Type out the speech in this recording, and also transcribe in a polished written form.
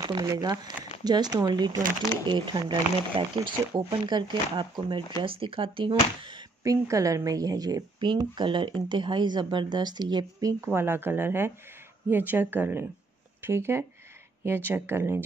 आपको मिलेगा just only 2800 में। पैकेट से ओपन करके आपको मैं ड्रेस दिखाती हूँ। पिंक कलर में यह ये पिंक कलर इंतहाई ज़बरदस्त, ये पिंक वाला कलर है, ये चेक कर लें, ठीक है, ये चेक कर लें।